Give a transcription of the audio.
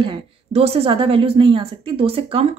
हैं, दो से ज़्यादा वैल्यूज़ नहीं आ सकती, दो से कम।